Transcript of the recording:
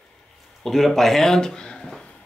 We'll do it up by hand.